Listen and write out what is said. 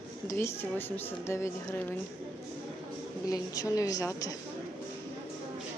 289 гривень. Блін, чого не взяти?